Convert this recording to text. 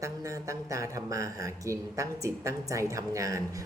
ตั้งหน้าตั้งตาทำมาหากิน ตั้งจิตตั้งใจทำงาน